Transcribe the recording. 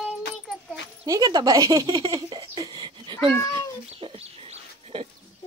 नहीं करता भाई।